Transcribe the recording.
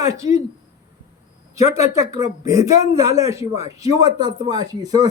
अशी षटचक्र भेदन झाल्याशिवाय शिवतत्वाशी.